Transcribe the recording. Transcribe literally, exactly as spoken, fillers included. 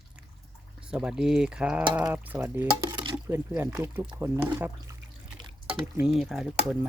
สวัสดีครับ สวัสดีเพื่อนๆทุกๆคนนะครับ คลิปนี้พาทุกคนมา